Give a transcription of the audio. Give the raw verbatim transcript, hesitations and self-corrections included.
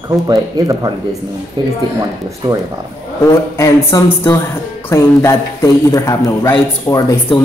Copa is a part of Disney, they just didn't want to do a story about them. Or, and some still claim that they either have no rights or they still